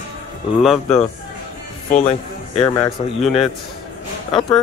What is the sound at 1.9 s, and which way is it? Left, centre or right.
A man's voice, left.